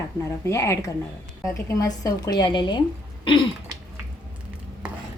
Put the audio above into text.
टाकणार आहोत, म्हणजे ॲड करणार आहोत. किती मस्त उकळी आलेली आहे.